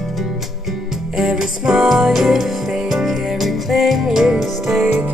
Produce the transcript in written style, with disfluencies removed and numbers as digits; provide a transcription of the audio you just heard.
Every smile you fake, every claim you stake.